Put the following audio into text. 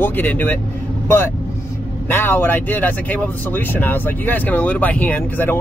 We'll get into it. But now what I did is I came up with a solution. I was like, you guys can unload it by hand because I don't